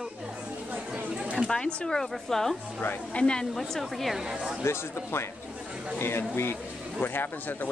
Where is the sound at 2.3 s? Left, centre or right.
Centre.